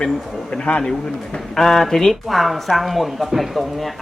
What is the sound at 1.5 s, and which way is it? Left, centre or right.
Speech, centre.